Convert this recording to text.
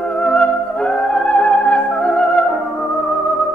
(no speech)